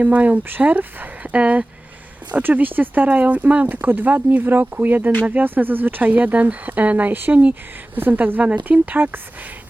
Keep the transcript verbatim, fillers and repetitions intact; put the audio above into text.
Mają przerw. E, oczywiście starają, mają tylko dwa dni w roku, jeden na wiosnę, zazwyczaj jeden e, na jesieni. To są tak zwane team talks.